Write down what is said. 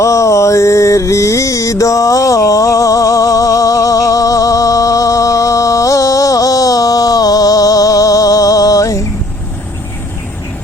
হৃদয়।